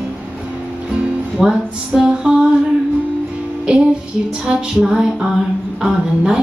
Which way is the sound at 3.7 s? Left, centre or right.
Centre.